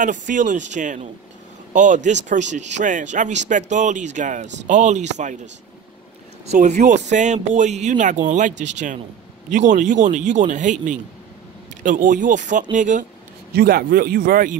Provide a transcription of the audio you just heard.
A feelings channel. Oh, this person's trash. I respect all these guys, all these fighters. So if you're a fanboy, you're not gonna like this channel. You're gonna hate me. Or you a fuck nigga. You very